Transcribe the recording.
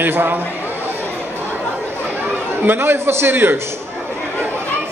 Even aan. Maar nou even wat serieus.